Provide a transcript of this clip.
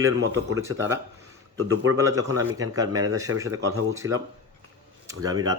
মতো করেছে তারা। তো দুপুরবেলা যখন আমি এখানকার ম্যানেজার সাহেবের সাথে কথা বলছিলাম যে আমি রাত